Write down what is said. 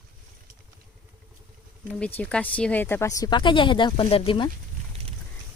બીજી કાશી હોય તો પાછી પાકી જાય 10-15 દીમાં.